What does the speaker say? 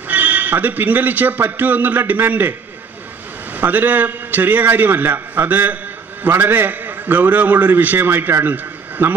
അത് പിൻവലിച്ചേ പറ്റൂ എന്നുള്ള ഡിമാൻഡ് അതൊരു ചെറിയ കാര്യമല്ല. അത് വളരെ ഗൗരവമുള്ളൊരു വിഷയമായിട്ടാണ് നമ്മൾ.